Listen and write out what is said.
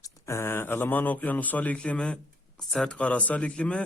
Ilıman okyanusal iklimi, sert karasal iklimi.